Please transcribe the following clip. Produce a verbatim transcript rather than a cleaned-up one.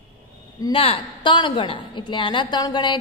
ના ત્રણ ગણા, એટલે આના ત્રણ ગણા.